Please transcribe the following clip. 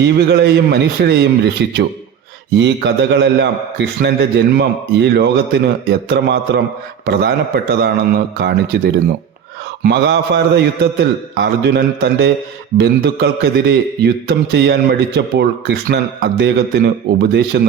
ജീവികളെയും മനുഷ്യരെയും രക്ഷിച്ചു. ഈ കഥകളെല്ലാം കൃഷ്ണന്റെ ജന്മം ഈ ലോകത്തിന് എത്രമാത്രം പ്രധാനപ്പെട്ടതാണെന്ന് കാണിച്ചു തരുന്നു. മഹാഭാരത യുദ്ധത്തിൽ അർജുനൻ തന്റെ ബന്ധുക്കൾക്കെതിരെ യുദ്ധം ചെയ്യാൻ മടിച്ചപ്പോൾ കൃഷ്ണൻ അദ്ദേഹത്തിന് ഉപദേശം.